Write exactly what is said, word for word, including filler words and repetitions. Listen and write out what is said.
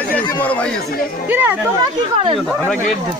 কিরে তোমরা কি করেন? আমরা গেট।